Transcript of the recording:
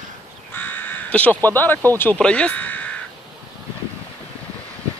Ты что, в подарок получил проезд?